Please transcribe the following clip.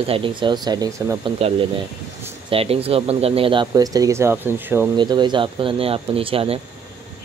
Settings है, उस settings हमें ओपन कर लेना है। सेटिंग्स को ओपन करने के बाद आपको इस तरीके से ऑप्शन शो होंगे। तो गाइस आपको करना है, आपको नीचे आना है।